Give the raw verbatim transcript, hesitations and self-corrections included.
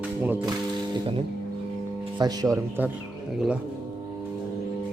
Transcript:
মূলত এখানে চারশো আর তার এগুলা।